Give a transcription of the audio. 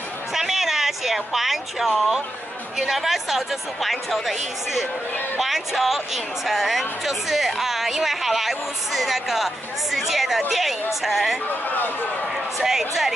上面呢写环球，Universal 就是环球的意思，环球影城就是因为好莱坞是那个世界的电影城，所以这里。